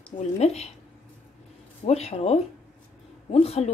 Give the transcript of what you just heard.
والملح والحرور ونخلو.